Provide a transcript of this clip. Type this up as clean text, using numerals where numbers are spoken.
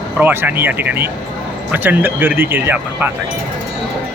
प्रवाशांनी या ठिकाणी प्रचंड गर्दी केलेली आपण पाहत आहे.